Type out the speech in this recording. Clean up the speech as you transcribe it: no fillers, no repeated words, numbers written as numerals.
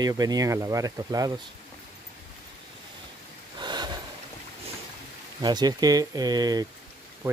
Ellos venían a lavar estos lados. Así es que pues.